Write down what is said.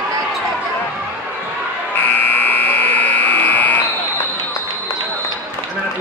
And at